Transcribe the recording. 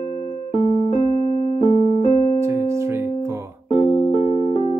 2, 3, 4.